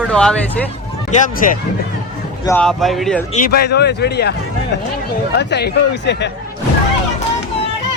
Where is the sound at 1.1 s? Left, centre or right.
Left.